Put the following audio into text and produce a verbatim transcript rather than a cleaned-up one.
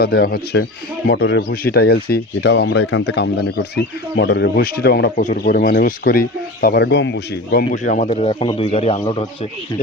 দেওয়া হচ্ছে। মটরের ভুসিটা এলসি, এটাও আমরা এখান থেকে আমদানি করছি। মটরের ভুসিটাও আমরা প্রচুর পরিমাণে ইউজ করি। তারপরে গম ভুসি, গম ভুসি আমাদের এখনও দুই গাড়ি আনলোড হচ্ছে।